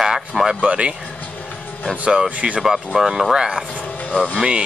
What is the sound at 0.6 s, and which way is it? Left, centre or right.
Speech, right.